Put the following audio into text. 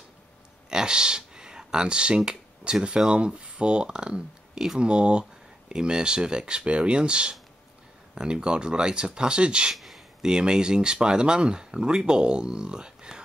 S and sync to the film for an even more immersive experience. And you've got Rite of Passage, The Amazing Spider-Man Reborn.